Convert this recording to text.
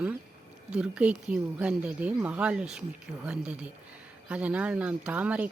துர்க்கைக்கு உகந்தது, மகாலட்சுமிக்கு உகந்தது. அதனால் நாம் தாமரை.